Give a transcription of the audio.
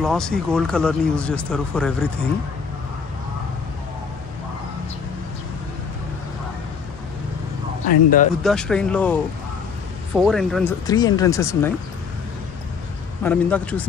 Glossy gold కలర్ని use చేస్తారు for everything. And Buddha ష్రైన్లో 3 entrances ఉన్నాయి. మనం ఇందాక చూసిన.